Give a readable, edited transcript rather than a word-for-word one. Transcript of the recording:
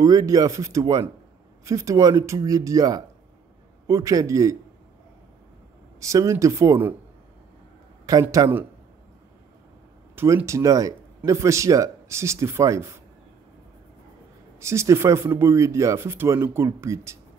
Wie di a 51. 51 no to wie di a, wotwɛn deɛ 74 no kanta no 29 ne fa hyia 65. 65 no bɔ wie di a, 51 no kɔ repeat.